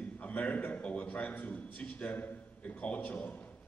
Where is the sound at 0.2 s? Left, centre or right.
Left.